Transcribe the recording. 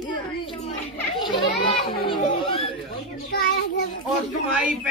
और तुम्हारी।